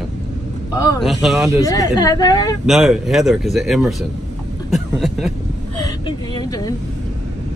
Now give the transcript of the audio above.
Oh, I'm just shit, kidding. Heather. No, Heather, because of Emerson. Okay, your turn.